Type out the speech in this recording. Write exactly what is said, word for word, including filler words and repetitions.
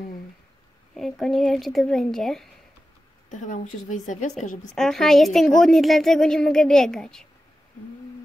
Tylko nie wiem, czy to będzie. To chyba musisz wyjść za wioskę, żeby spotkać Aha, jestem wilka. głodny, dlatego nie mogę biegać.